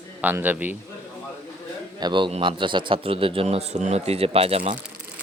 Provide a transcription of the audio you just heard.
পাঞ্জাবি এবং মাদ্রাসার ছাত্রদের জন্য সুন্নতি যে পায়জামা।